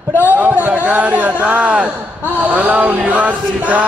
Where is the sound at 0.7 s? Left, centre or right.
Right.